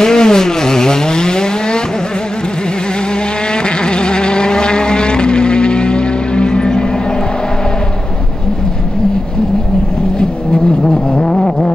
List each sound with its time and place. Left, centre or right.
0.0 s vehicle: left
3.8 s vehicle: left
10.1 s vehicle: left